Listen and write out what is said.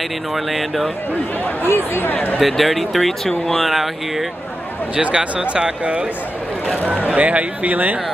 In Orlando. The Dirty 321 out here. Just got some tacos. Hey, how you feeling?